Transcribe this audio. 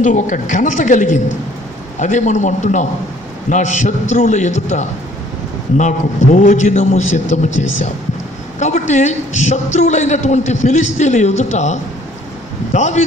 ఒక ఘనత కలిగింది. అదే మనం అంటున్నాం, నా శత్రువుల ఎదుట నాకు భోజనము సిద్ధము చేశావు. కాబట్టి శత్రువులైనటువంటి ఫిలిష్తీయుల ఎదుట దావీదు.